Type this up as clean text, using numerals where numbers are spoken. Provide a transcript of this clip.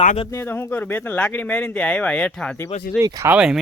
લાગત નહીં તો શું કરું, બે ત્રણ લાકડી મારીને તે આવ્યા હેઠા. તે પછી જોઈ ખાવાય.